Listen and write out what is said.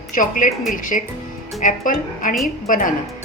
Chocolate milkshake, Apple आणि banana.